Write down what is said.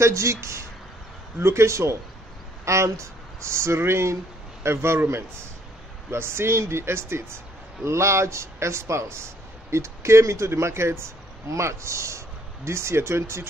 Strategic location and serene environment. You are seeing the estate, large expanse. It came into the market March this year, 20.